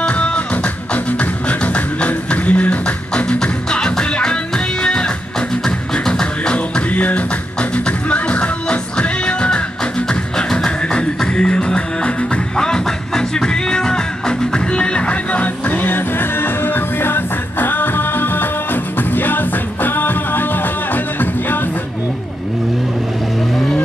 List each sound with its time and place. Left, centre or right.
0.1 s music: left
1.5 s beatboxing: left
3.3 s music: centre
6.5 s music: left